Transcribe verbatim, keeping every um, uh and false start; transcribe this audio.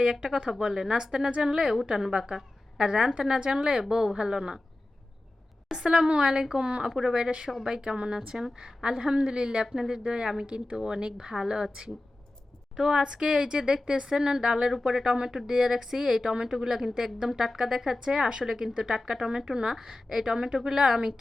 একটা কথা বলে, নাচতে না জানলে উঠান বাঁকা, আর রাঁধতে না জানলে বউ ভালো না। আসসালামু আলাইকুম আপুরা বাইরে সবাই কেমন আছেন? আলহামদুলিল্লাহ, আপনাদের দয়ায় আমি কিন্তু অনেক ভালো আছি। তো আজকে এই যে দেখতেছেন ডালের উপরে টমেটো দিয়ে রাখছি, এই টমেটোগুলো কিন্তু একদম টাটকা দেখাচ্ছে, আসলে কিন্তু টাটকা টমেটো না। এই টমেটোগুলো আমি